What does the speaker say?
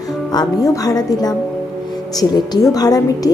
আমিও ভাড়া দিলাম, ছেলেটিও ভাড়া মিটিয়ে।